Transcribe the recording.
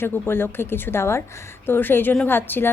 উপলক্ষে কিছু দেওয়ার। তো সেই জন্য ভাবছিলাম।